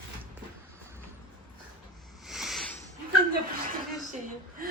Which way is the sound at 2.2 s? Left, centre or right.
Centre.